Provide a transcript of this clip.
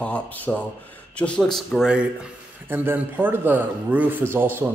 Top, so just looks great. And then part of the roof is also